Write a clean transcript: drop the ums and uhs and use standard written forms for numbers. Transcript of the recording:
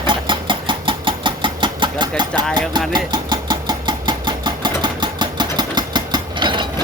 ก็กระจายครับงานนี้